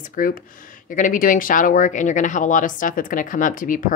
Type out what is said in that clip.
Group. You're going to be doing shadow work and you're going to have a lot of stuff that's going to come up to be